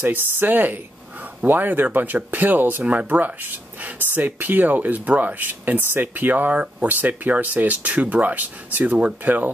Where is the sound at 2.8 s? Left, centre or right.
Right.